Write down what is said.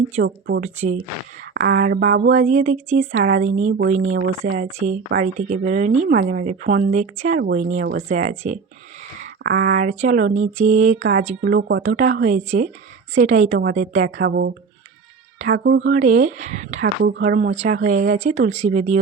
চোখ পড়ছে। আর বাবু আজকে দেখছি সারাদিনই বই নিয়ে বসে আছে, বাড়ি থেকে বেরোয়নি, মাঝে মাঝে ফোন দেখছে আর বই নিয়ে বসে আছে। আর চলো নিচে কাজগুলো কতটা হয়েছে সেটাই তোমাদের দেখাবো। ঠাকুর ঘরে ঠাকুর ঘর মোছা হয়ে গেছে, তুলসী বেদিও।